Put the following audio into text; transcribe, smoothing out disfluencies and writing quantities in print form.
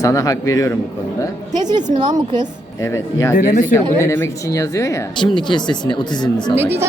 Sana hak veriyorum bu konuda. Tetris mi lan bu kız? Evet ya gerizekalı, bu Deneme süremi. denemek için yazıyor ya. Şimdi kes sesini, otizmli salak. Ne diyeceğim?